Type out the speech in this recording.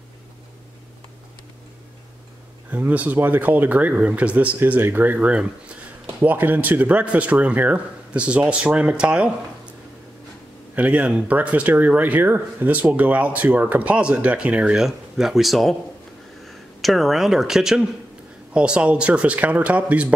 And this is why they call it a great room, because this is a great room. Walking into the breakfast room here, this is all ceramic tile. And again, breakfast area right here, and this will go out to our composite decking area that we saw. Turn around, our kitchen, all solid surface countertop. These